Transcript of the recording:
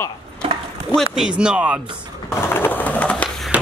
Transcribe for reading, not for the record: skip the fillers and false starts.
With these knobs.